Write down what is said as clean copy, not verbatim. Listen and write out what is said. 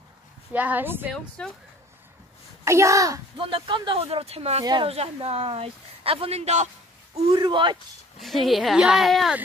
Ja, ook bij ons toch? Ah ja! Van dat kan dat we eruit gemaakt. Dat was echt nice. En van in dat oerwoud. Ja.